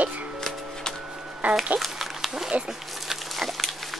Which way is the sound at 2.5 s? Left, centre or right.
Right.